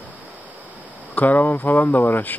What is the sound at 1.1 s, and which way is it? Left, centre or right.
Speech, left.